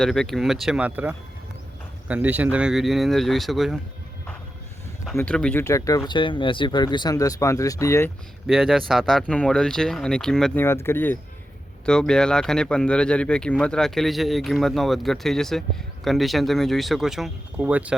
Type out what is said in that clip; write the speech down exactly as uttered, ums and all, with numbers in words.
રૂપિયા કિંમત છે માત્ર. કન્ડિશન તમે વિડીયોની અંદર જોઈ શકો છો. મિત્રો, બીજું ટ્રેક્ટર છે મેસી ફર્ગ્યુસન દસ પાંત્રીસ ડીઆઈ, બે હજાર સાત આઠનું મોડલ છે અને કિંમતની વાત કરીએ તો બે લાખ અને પંદર હજાર રૂપિયા કિંમત રાખેલી છે. એ કિંમતમાં વધઘટ થઈ જશે. કન્ડિશન તમે જોઈ શકો છો, ખૂબ જ સારી.